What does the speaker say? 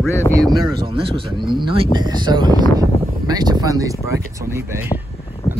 Rear view mirrors on this was a nightmare. So I managed to find these brackets on eBay, and